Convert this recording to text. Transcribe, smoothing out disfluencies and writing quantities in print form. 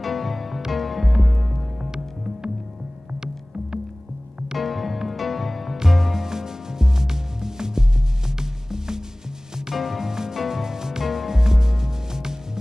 (no speech)